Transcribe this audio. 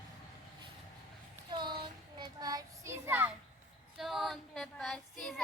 Stone, paper, scissor. Stone, paper, scissor.